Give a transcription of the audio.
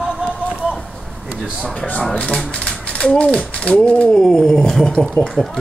It just sucked. Oh! Oh!